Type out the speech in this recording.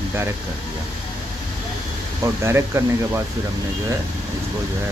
Direct कर दिया। और डायरेक्ट करने के बाद फिर हमने जो है इसको जो है।